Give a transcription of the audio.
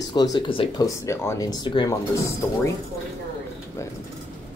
Disclose it because I posted it on Instagram on the story. But.